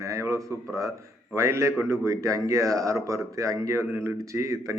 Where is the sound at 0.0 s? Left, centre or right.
Right.